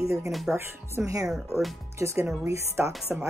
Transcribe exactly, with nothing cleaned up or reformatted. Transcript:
Either gonna brush some hair or just gonna restock some.